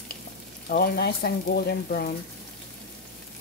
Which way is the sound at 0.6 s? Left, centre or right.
Left.